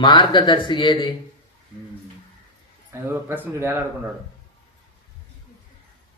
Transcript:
మార్గదర్శి ఏది? ఆయన ప్రశ్న చూడు ఎలా ఆడుకున్నాడు.